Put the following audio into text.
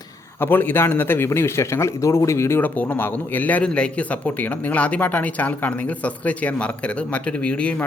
അപ്പോൾ ഇതാണ് ഇന്നത്തെ വിപണി വിശേഷങ്ങൾ. ഇതോടുകൂടി വീഡിയോയുടെ പൂർണ്ണമാകുന്നു. എല്ലാവരും ലൈക്ക് സപ്പോർട്ട് ചെയ്യണം. നിങ്ങൾ ആദ്യമായിട്ടാണ് ഈ ചാനൽ കാണുന്നതെങ്കിൽ സബ്സ്ക്രൈബ് ചെയ്യാൻ മറക്കരുത്. മറ്റൊരു വീഡിയോയുമായി.